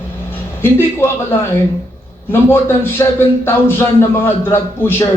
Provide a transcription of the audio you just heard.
Hindi ko akalain na more than 7,000 na mga drug pusher.